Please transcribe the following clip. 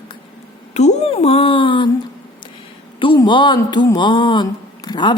Туман. Туман, туман.